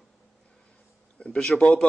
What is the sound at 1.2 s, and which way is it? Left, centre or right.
Speech, centre.